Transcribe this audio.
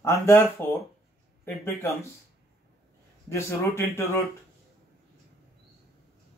And therefore it becomes this root into root.